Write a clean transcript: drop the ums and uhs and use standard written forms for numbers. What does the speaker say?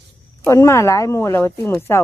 คนมาหลายหมู่แล้วว่าติมื้อเช้า